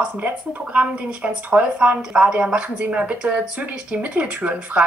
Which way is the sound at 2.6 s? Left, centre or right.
Right.